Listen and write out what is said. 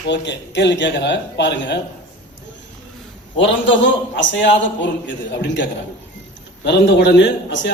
Okay, கேள்வி கேட்குறேன் பாருங்க. பிறந்ததும் அசையாத பொருள் எது அப்படின்னு கேட்குறாங்க. பிறந்த உடனே அசையாத.